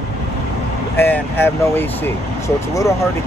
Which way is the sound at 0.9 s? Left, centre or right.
Centre.